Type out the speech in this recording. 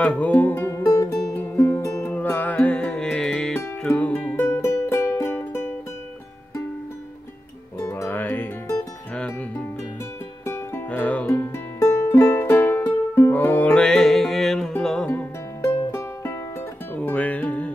Whole life too, for I can't help falling in love with.